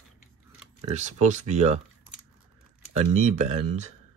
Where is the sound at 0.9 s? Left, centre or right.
Right.